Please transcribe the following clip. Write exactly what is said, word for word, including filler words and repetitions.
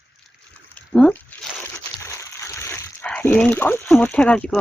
응? 이랭이 꼼짝 못해가지고.